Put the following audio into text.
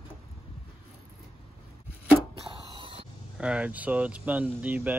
Alright, so it's been